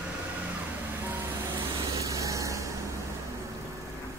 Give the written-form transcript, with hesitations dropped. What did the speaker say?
(no speech)